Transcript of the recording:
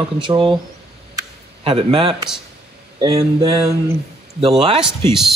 Control, have it mapped, and then the last piece.